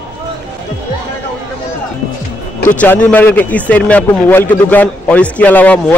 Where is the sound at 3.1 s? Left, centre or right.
Centre.